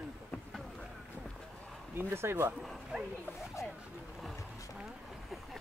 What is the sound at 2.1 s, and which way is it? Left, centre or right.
Speech, right.